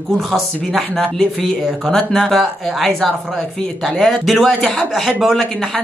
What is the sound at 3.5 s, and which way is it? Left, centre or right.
Speech, centre.